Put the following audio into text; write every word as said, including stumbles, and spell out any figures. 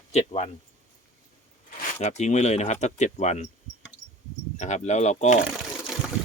เจ็ดวัน นะครับทิ้งไว้เลยนะครับสักเจ็ดวัน นะครับ แล้วเราก็